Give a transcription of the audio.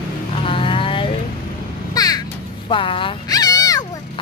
Al. Pa. Pa. Ow!